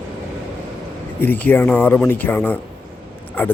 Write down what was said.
ഇരിക്കുകയാണ്. 6 മണിക്കാണ്.